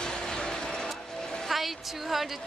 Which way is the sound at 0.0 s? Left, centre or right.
Centre.